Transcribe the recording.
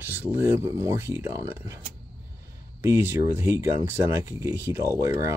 Just a little bit more heat on it. Be easier with a heat gun, because then I could get heat all the way around.